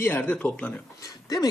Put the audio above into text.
Bir yerde toplanıyor. Demek